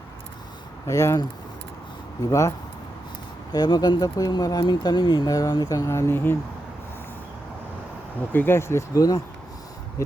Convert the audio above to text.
Ayan. Diba? Kaya maganda po yung maraming tanim eh. Marami kang anihin. Okay guys, let's go na.